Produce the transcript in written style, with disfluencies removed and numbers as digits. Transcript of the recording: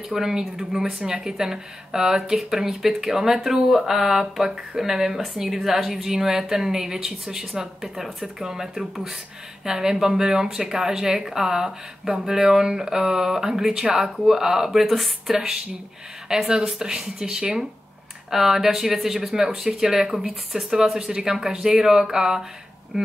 Budeme mít v dubnu, myslím, nějaký ten těch prvních 5 kilometrů a pak, nevím, asi někdy v září, v říjnu je ten největší, což je snad 25 kilometrů plus, já nevím, bambilion překážek a bambilion angličáků a bude to strašný. A já se na to strašně těším. A další věc je, že bychom určitě chtěli jako víc cestovat, což si říkám každý rok a